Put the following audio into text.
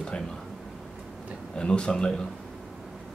Time lah. And no sunlight lah.